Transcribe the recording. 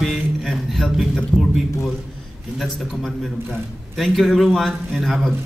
And helping the poor people, and that's the commandment of God. Thank you everyone, and have a